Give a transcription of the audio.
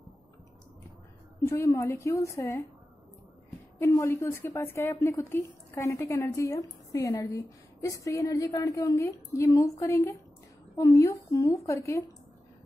जो ये मॉलिक्यूल्स है, इन मॉलिक्यूल्स के पास क्या है, अपने खुद की काइनेटिक एनर्जी या फ्री एनर्जी। इस फ्री एनर्जी के कारण क्या होंगे, ये मूव करेंगे और मूव करके।